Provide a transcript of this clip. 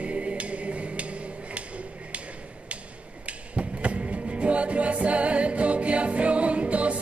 Cuatro asaltos que afronto.